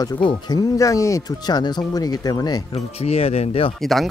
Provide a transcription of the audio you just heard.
가지고 굉장히 좋지 않은 성분이기 때문에 여러분 주의해야 되는데요. 이